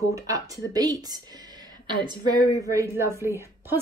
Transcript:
Called Up to the Beat, and it's very, very lovely,